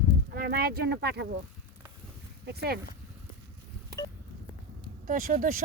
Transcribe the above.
আমার মায়ের জন্য পাঠাবো, দেখছেন তো শুধু।